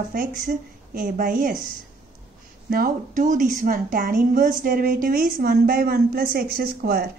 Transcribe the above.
Of x a by s. Now to this one, tan inverse derivative is 1 by 1 plus x square.